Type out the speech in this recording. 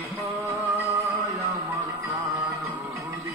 আমার প্রাণ।